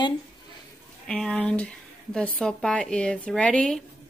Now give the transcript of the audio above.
And the sopa is ready.